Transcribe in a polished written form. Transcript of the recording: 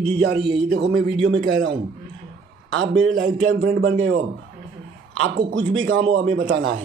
दी जा रही है। ये देखो मैं वीडियो में कह रहा हूँ, आप मेरे life time friend बन गए हो। अब आपको कुछ भी काम हो हमें बताना है।